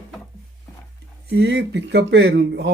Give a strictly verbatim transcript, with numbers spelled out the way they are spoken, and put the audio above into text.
ഈ പിക്കപ്പ് ആയിരുന്നു.